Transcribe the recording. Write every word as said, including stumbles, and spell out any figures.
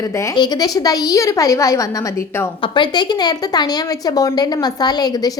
ഏകദേശം ഇതാ ഈ ഒരു പരിവായി വന്നാൽ മതി കേട്ടോ. അപ്പോഴത്തേക്ക് നേരത്തെ തണിയാൻ വെച്ച ബോണ്ടേന്റെ മസാല ഏകദേശം.